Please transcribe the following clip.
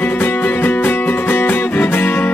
(no speech)